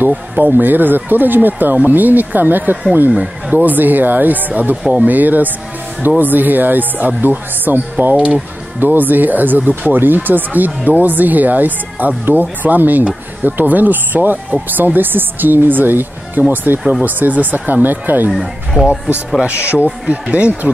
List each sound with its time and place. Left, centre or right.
0.4 s speech: right
3.1 s speech: right
13.0 s speech: right
13.6 s speech: right